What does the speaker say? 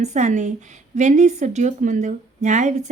అంశాన్ని వెన్నీస్ డ్యూక్ ముందు న్యాయ.